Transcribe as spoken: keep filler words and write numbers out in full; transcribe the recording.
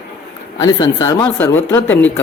અને સંસારમાં સર્વત્ર તેમની.